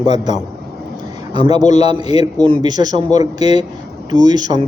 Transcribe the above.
দাও। আমরা বললাম, এর কোন বিষয় সম্পর্কে তুই সংবাদ।